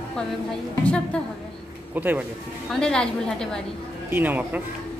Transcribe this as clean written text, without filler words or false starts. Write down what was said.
কবে ভাই? এক সপ্তাহ হবে। কোথায় বাড়ি আপনার? আমাদের রাজবলহাটে বাড়ি। কি নাম আপনার?